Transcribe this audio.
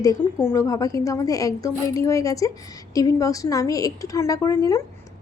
দেখুন কুমড়ো ভাপা কিন্তু আমাদের একদম রেডি হয়ে গেছে। টিফিন বক্সটা নামিয়ে একটু ঠান্ডা করে নিলাম।